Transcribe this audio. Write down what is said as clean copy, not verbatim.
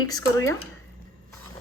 Mix करूया.